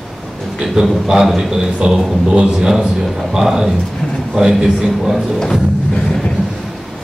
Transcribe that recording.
Eu fiquei preocupado ali quando ele falou com 12 anos ia acabar, e 45 anos eu...